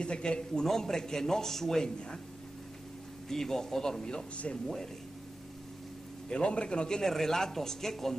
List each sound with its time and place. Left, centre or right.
0.0 s a man's voice: left
3.3 s speech: centre
6.2 s a man's voice: left
7.0 s speech: centre